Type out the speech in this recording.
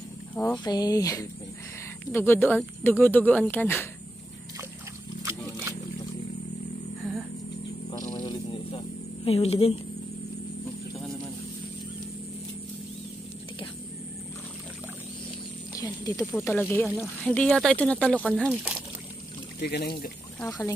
Okay. Dugo-duguan ka na. Ha? Parang may huli din isa. May huli din. Ito ka naman. Teka. Yan, dito po talaga yung ano. Hindi yata ito natalokan, han. Teka na yung... Ah, kaling.